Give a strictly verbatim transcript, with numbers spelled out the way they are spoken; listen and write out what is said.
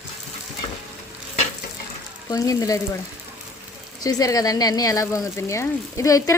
పొంగిందిలే అది కూడా. చూసారు కదండి అన్నీ ఎలా పొంగుతున్నాయో. ఇది.